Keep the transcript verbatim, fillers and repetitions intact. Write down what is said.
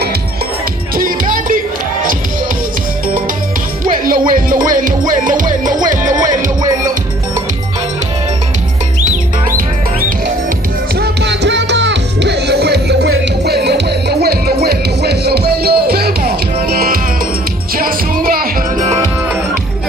Kibedi. Welo, welo, welo, welo, welo, welo, welo, welo. Sema, sema. Welo, welo, welo, welo, welo, welo, welo, welo, welo. Sema. Chasuba.